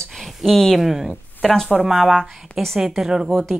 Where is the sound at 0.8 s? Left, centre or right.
Centre.